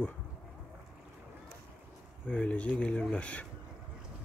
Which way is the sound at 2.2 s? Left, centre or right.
Centre.